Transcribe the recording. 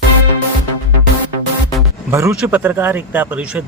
ભરૂચ પત્રકાર એકતા પરિષદ.